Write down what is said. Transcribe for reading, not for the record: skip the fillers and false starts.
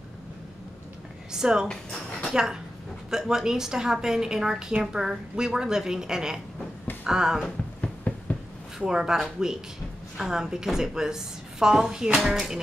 So, yeah, but what needs to happen in our camper, we were living in it for about a week because it was fall here and